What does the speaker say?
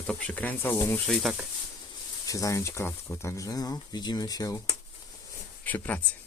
To przykręcał, bo muszę i tak się zająć klatką, także no, widzimy się przy pracy.